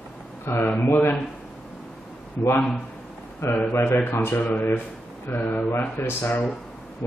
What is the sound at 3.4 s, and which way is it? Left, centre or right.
Speech, left.